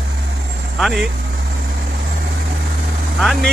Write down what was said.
Hani. Hani.